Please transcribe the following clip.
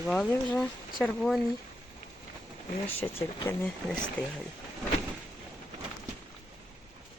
Вали вже червоні, я ще тільки не стиглі.